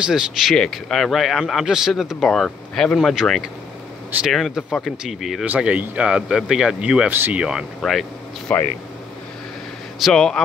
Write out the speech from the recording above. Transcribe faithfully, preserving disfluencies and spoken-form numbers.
This chick, uh, right? I'm, I'm just sitting at the bar, having my drink, staring at the fucking T V. There's like a, uh, they got U F C on, right? It's fighting. So I'm